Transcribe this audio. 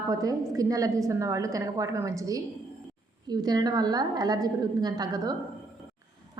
కాకపోతే skin allergies ఉన్న వాళ్ళు తినకపోవటమే మంచిది. ఇవి తినడం వల్ల ఎలర్జీ పెరుగుతుంది కానీ తగ్గదు.